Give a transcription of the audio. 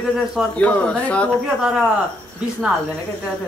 त्यो चाहिँ सर्प कस्तो हुन्छ नि, टोक्यो तर विष नहाल्दैन क्या, त्यसलाई।